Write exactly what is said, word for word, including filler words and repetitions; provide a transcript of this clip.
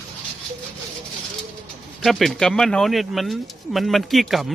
ถ้าเป็นกำบ้านเฮาเนี่ยมันมันมันกี่กำ